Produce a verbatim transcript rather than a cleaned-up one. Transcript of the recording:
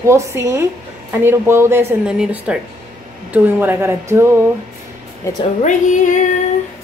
We'll see. I need to boil this and then need to start doing what I gotta do. It's over here.